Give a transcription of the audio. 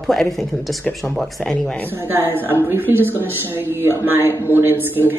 Put everything in the description box anyway. So guys, I'm briefly just going to show you my morning skincare.